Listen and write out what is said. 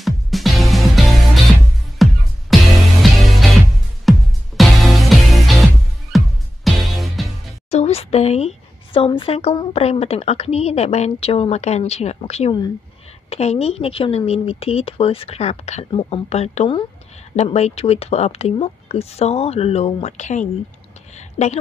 សួស្តី សូមស្វាគមន៍ប្រិយមិត្តទាំងអស់គ្នាដែលបានចូលមកកាន់ Channel របស់ខ្ញុំ។ ថ្ងៃនេះអ្នកខ្ញុំនឹងមានវិធីធ្វើ scrub ខាត់មុខអំពិលទុំ ដើម្បីជួយធ្វើឲ្យផ្ទៃមុខគឺសរលោងម៉ត់ខៃ ដែលក្នុង